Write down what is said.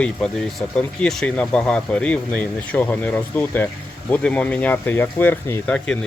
Подивіться, тонкіший набагато, рівний, нічого не роздуте. Будемо міняти як верхній, так і нижній.